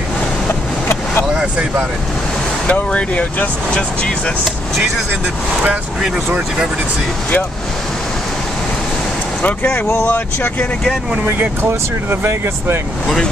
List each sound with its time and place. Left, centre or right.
1.3 s vehicle: centre
2.6 s speech: left
9.4 s speech: left
12.1 s speech: right